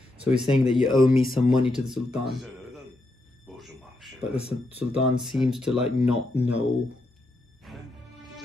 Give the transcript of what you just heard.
So he's saying that you owe me some money to the Sultan. Size nereden borcum varmış? But the Sultan seems to like not know. Ben.